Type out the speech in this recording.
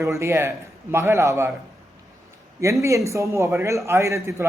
அவர்களுடைய மகள் ஆவார். NVN Somu அவர்கள் 1900.